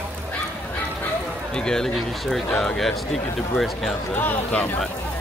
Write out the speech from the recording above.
You got look at your shirt, y'all got. Stick it to breast cancer. That's what I'm talking about.